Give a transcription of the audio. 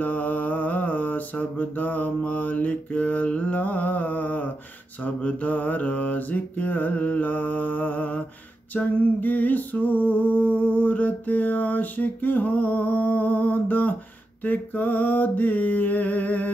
अल्लाह, सब दा मालिक अल्लाह, सब दा राज़िक अल्लाह। चंगी सूरत आशिक होंदा ते कादी।